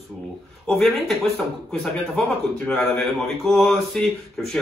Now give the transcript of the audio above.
Ovviamente questa piattaforma continuerà ad avere nuovi corsi che usciranno.